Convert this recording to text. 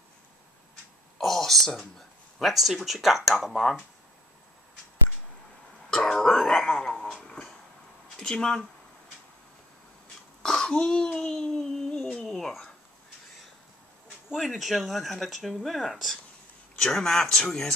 Awesome! Let's see what you got, Gabumon. Garurumon! Digimon. Cool! Where did you learn how to do that? During my 2 years.